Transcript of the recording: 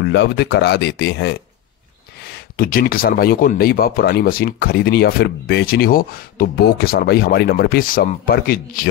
उपलब्ध करा देते हैं। तो जिन किसान भाइयों को नई व पुरानी मशीन खरीदनी या फिर बेचनी हो तो वो किसान भाई हमारे नंबर पे संपर्क।